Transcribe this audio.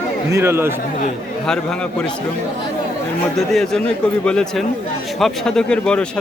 নিরলসভাবে হাড় ভাঙা পরিশ্রম এর মধ্য দিয়ে। এজন্যই কবি বলেছেন, সব সাধকের বড়।